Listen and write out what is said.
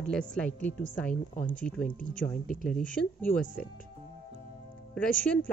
Less likely to sign on G20 joint declaration, US said. Russian.